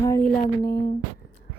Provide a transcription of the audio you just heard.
न्याहाळी लागणे.